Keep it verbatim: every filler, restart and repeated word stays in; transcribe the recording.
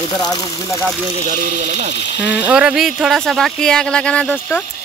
उधर आग उग भी लगा दिए झाड़ू वाड़ू वाला ना अभी। और अभी थोड़ा सा बाकी है आग लगाना दोस्तों।